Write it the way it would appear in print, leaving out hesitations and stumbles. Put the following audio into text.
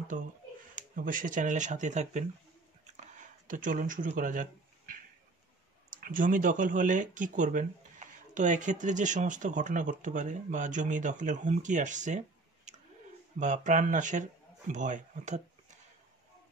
তো অবশ্যই চ্যানেলের সাথে থাকবেন। তো চলুন শুরু করা যাক। জমি দখল হলে কি করবেন? তো এক্ষেত্রে যে সমস্ত ঘটনা ঘটতে পারে, বা জমি দখলের হুমকি আসছে, বা প্রাণনাশের ভয়, অর্থাৎ।